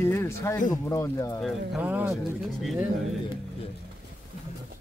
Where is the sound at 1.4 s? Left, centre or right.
Centre.